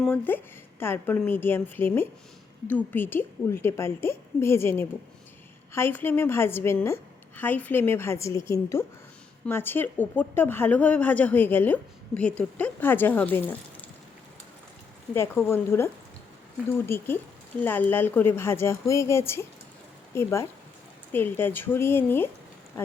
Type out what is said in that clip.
মধ্যে। তারপর মিডিয়াম ফ্লেমে দু পিঠই উল্টে পাল্টে ভেজে নেব। হাই ফ্লেমে ভাজবেন না, হাই ফ্লেমে ভাজলে কিন্তু মাছের ওপরটা ভালোভাবে ভাজা হয়ে গেলেও ভেতরটা ভাজা হবে না। দেখো বন্ধুরা, দুদিকে লাল লাল করে ভাজা হয়ে গেছে। এবার তেলটা ঝরিয়ে নিয়ে।